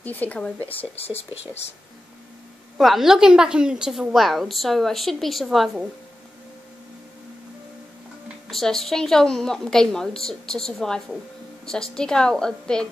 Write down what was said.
You think I'm a bit suspicious. Right, I'm logging back into the world, so I should be survival. So let's change our game modes to survival. So let's dig out a big.